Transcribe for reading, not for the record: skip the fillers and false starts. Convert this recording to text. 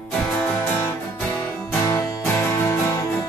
(no speech)